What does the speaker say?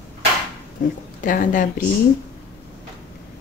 Com cuidado, abrir.